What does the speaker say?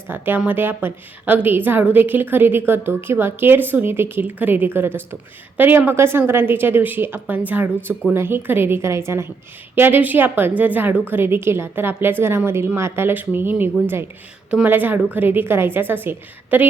त्यामध्ये आपण अगदी झाडू देखील खरेदी करतो किंवा केरसुनी देखील खरेदी करत असतो. तर या मकर संक्रांतीच्या दिवशी आपण झाडू चुकूनही खरेदी करायचा नाही. या दिवशी आपण जर झाडू खरेदी केला तर आपल्याच घरामधील माता लक्ष्मी ही निघून जाईल. तुम्हाला झाडू खरेदी करायचाच असेल तर.